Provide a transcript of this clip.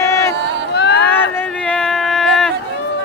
할렐루야.